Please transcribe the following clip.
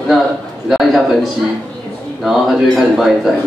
那只要按一下分析，然后它就会开始帮你载。